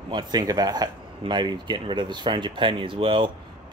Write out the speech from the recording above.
Might think about maybe getting rid of this frangipani as well.